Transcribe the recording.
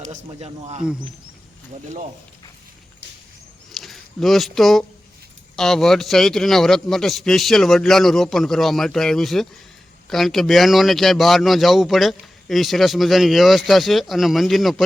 સરસ મજાનો આ વડલો. દોસ્તો, આ વડ સાવિત્રીના વ્રત માટે સ્પેશિયલ વડલાનું રોપણ કરવા માટે આવ્યું છે, કારણ કે બહેનોને ક્યાંય બહાર ન જવું પડે એવી સરસ મજાની વ્યવસ્થા છે અને મંદિરનો.